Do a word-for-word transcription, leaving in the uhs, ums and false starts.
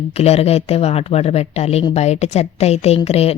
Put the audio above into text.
రెగ్యులర్గా అయితే hot water పెట్టాలి. ఇంక బయట చెత్త అయితే ఇంక.